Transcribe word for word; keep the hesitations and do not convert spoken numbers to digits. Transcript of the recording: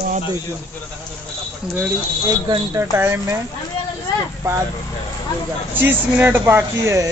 वहाँ देखिए घड़ी एक घंटा टाइम है, उसके बाद पच्चीस मिनट बाकी है।